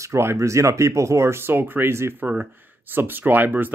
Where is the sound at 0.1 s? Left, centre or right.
Right.